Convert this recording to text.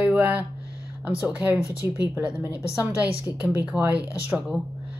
I'm sort of caring for two people at the minute, but some days it can be quite a struggle.